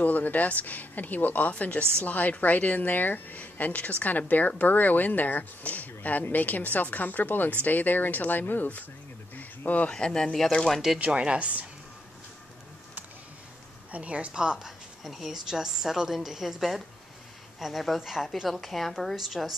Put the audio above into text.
In the desk, and he will often just slide right in there and just kind of burrow in there and make himself comfortable and stay there until I move. Oh, and then the other one did join us. And here's Pop, and he's just settled into his bed, and they're both happy little campers, just